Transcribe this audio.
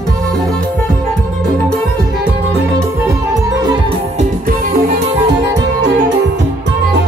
(no speech)